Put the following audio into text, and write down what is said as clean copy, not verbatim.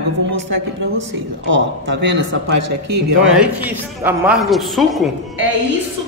Eu vou mostrar aqui pra vocês. Ó, tá vendo essa parte aqui? Então é aí que amarga o suco? É isso.